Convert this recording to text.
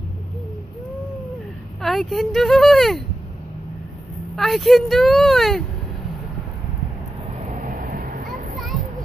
I can do it. I can do it.